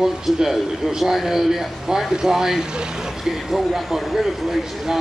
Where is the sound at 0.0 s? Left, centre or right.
Centre.